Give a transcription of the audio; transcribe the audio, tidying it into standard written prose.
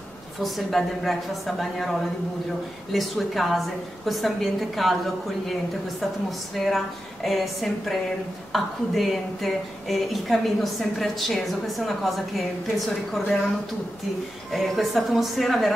Fosse il bed and breakfast a Bagnarola di Budrio, le sue case, questo ambiente caldo, accogliente, questa atmosfera sempre accudente, il camino sempre acceso. Questa è una cosa che penso ricorderanno tutti. Questa atmosfera verrà